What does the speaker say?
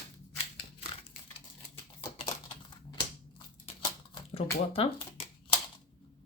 Робота.